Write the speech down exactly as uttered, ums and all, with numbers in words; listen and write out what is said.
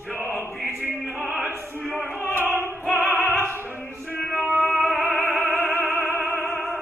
Your beating hearts to your own passions.